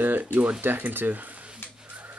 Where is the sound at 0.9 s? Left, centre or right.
Right.